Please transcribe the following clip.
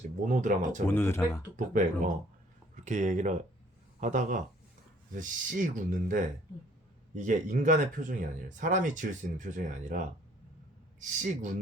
모노드라마처럼. 모노드라마. 독백. 그렇게 얘기를 하다가 씩 웃는데 이게 인간의 표정이 아니에요. 사람이 지을 수 있는 표정이 아니라 씩.